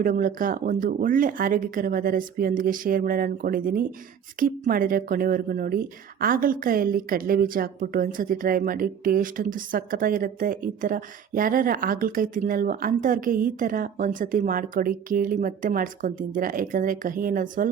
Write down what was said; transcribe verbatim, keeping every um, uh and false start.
Video ಮೂಲಕ ಒಂದು ಒಳ್ಳೆ ಆರೋಗ್ಯಕರವಾದ ರೆಸಿಪಿಯೊಂದಿಗೆ ಶೇರ್ ಮಾಡೋಣ ಅಂದ್ಕೊಂಡಿದ್ದೀನಿ. ಸ್ಕಿಪ್ ಮಾಡಿದರೆ ಕೊನೆವರೆಗೂ ನೋಡಿ. ಹಾಗಲಕಾಯಲ್ಲಿ ಕಡಲೆ ಬೀಜ ಹಾಕ್ಬಿಟ್ಟು ಒಂದ್ಸತಿ ಟ್ರೈ ಮಾಡಿ, ಟೇಸ್ಟ್ ಅಂತೂ ಸಖತ್ತಾಗಿರುತ್ತೆ. ಈ ಥರ ಯಾರ್ಯಾರ ಹಾಗಲಕಾಯಿ ತಿನ್ನಲ್ವೋ ಅಂಥವ್ರಿಗೆ ಈ ಥರ ಒಂದ್ಸತಿ ಮಾಡಿಕೊಡಿ, ಕೇಳಿ ಮತ್ತೆ ಮಾಡಿಸ್ಕೊಂಡು ತಿಂತೀರಾ. ಯಾಕಂದರೆ ಕಹಿ ಅನ್ನೋದು ಸ್ವಲ್ಪ.